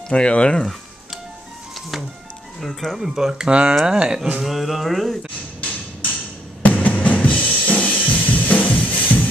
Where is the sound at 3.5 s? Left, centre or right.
Right.